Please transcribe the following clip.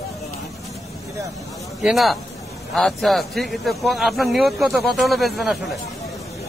কেনা। আচ্ছা ঠিক, আপনার নিয়ত কত, কত হলে বেচবেন আসলে?